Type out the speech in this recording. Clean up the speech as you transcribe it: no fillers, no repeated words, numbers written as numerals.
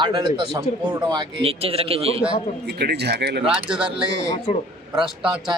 ಆಡಳಿತ ಸಂಪೂರ್ಣವಾಗಿ ಈ ಕಡೆ ಜಾಗ ಇಲ್ಲ. ರಾಜ್ಯದಲ್ಲಿ ಭ್ರಷ್ಟಾಚಾರ.